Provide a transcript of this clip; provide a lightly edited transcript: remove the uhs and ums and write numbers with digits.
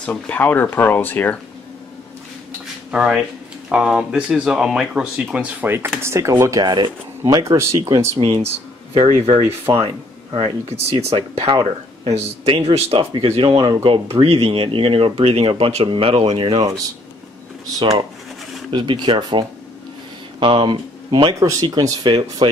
Some powder pearls here. All right, this is a microsequence flake. Let's take a look at it. Microsequence means very, very fine. All right, you can see it's like powder. And it's dangerous stuff because you don't want to go breathing it. You're going to go breathing a bunch of metal in your nose. So just be careful. Microsequence flake.